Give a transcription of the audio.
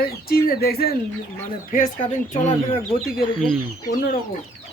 চিনে দেখছেন, মানে ফেস কাটিং, চলাফেরার গতি কিরকম অন্যরকম।